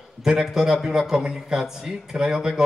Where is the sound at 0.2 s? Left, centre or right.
Centre.